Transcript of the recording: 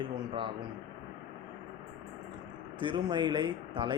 ஒன்றாகும். திருமயிலை தலை.